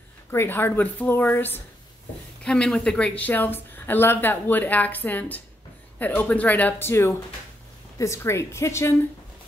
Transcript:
Great hardwood floors. Come in with the great shelves. I love that wood accent that opens right up to this great kitchen.